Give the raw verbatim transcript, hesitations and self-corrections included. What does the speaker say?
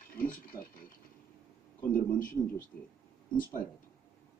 మనసుకు తాకుతాయి. కొందరు మనుషులను చూస్తే ఇన్స్పైర్ అవుతాం.